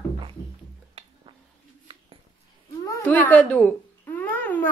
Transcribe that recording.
Tui ka duh.